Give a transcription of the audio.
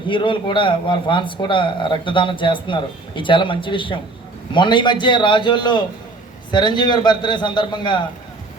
హీరోలు కూడా వాళ్ళ ఫ్యాన్స్ కూడా రక్తదానం చేస్తున్నారు. ఇది చాలా మంచి విషయం. మొన్న ఈ మధ్య రాజోల్లో చిరంజీవి గారి బర్త్డే సందర్భంగా